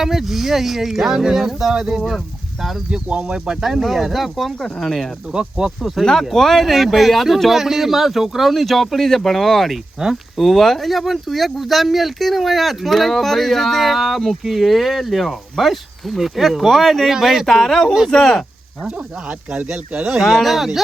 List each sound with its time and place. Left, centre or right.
0.0 s speech: centre
3.1 s speech: centre
5.3 s speech: centre
17.4 s speech: centre
18.9 s speech: centre
20.1 s speech: centre